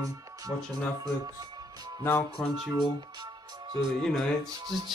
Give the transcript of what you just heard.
Watching Netflix, now Crunchyroll. So, you know, it's just